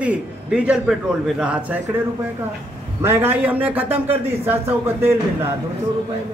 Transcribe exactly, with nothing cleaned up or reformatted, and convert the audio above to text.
Diesel petrol मिल रहा सैकड़े रुपए का। महंगाई हमने खत्म कर दी, सात सौ का तेल मिल रहा दो सौ रुपए में।